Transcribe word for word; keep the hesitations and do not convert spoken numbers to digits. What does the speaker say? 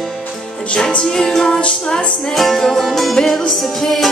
I drank too much last night, got bills to pay.